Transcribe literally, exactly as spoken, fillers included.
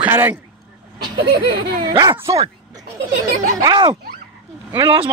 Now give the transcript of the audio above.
Cutting! Ah, sword! Oh! I lost my.